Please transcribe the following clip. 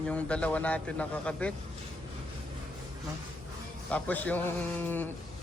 Yung dalawa natin nakakabit. No? Tapos yung